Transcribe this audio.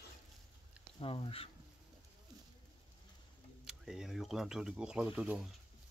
Xo'sh. Endi uyqudan turdik, uxlab o'tirdi hozir.